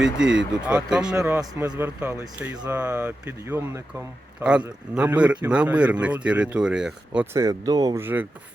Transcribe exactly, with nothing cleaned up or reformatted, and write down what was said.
Дії йдуть фактично. А там не раз ми зверталися і за підйомником. Там же А на, мир, на Лютівка, мирних Відродження. територіях. Оце Довжик,